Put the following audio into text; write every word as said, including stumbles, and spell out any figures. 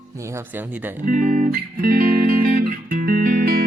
นี่ครับเสียงที่ได้